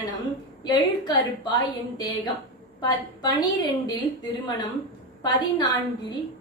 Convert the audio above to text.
எள் கருப்பாய் என் தேகம். 12இல் திருமணம், 14இல்.